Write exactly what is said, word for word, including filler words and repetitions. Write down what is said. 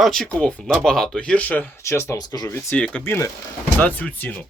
Я очікував набагато гірше, чесно вам скажу, від цієї кабіни за цю ціну.